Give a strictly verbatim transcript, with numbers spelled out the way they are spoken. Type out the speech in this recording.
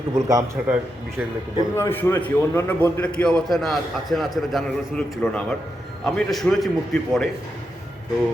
একটু বল, গামছাটার বিষয়গুলো একটু বল। এগুলো আমি শুনেছি, অন্যান্য বন্দিরা কী অবস্থায় না আছে না আছে জানার কোনো সুযোগ ছিল না আমার। আমি এটা শুনেছি মুক্তির পরে। তো।